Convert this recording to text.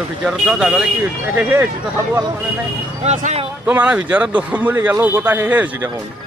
ভিতৰত যোৱা যাবলৈ কি হৈছে, শেষে হৈছে, তথাপিও অলপ মানে নাই। তো মানে ভিতৰত দোকান বুলি গ'লেও গোটা শেষে হৈছে দেখোন।